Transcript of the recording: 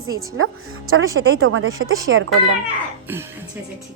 দিয়েছিল, চলো সেটাই তোমাদের সাথে শেয়ার করলাম। আচ্ছা আচ্ছা, ঠিক।